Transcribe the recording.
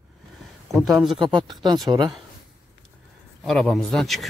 Kontağımızı kapattıktan sonra arabamızdan çıkıyoruz.